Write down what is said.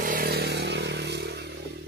(no speech)